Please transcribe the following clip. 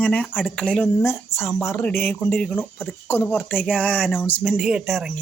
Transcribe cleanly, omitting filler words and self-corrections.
അങ്ങനെ അടുക്കളയിലൊന്ന് സാമ്പാർ റെഡി ആയിക്കൊണ്ടിരിക്കണു. പതുക്കെ ഒന്ന് പുറത്തേക്ക് ആ അനൗൺസ്മെൻറ്റ് കേട്ട് ഇറങ്ങി.